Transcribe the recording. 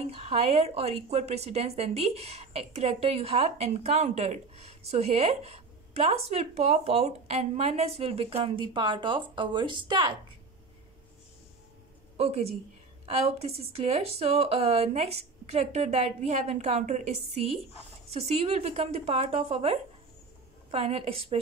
Higher or equal precedence than the character you have encountered. So here plus will pop out and minus will become the part of our stack. Okay ji, I hope this is clear. So next character that we have encountered is C. So C will become the part of our final expression.